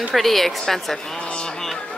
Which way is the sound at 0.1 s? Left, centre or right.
Centre.